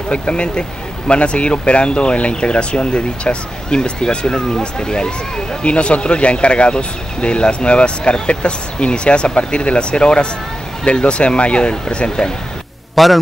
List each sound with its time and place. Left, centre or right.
0.1 s speech: left
12.2 s speech: left
12.9 s a man's voice: centre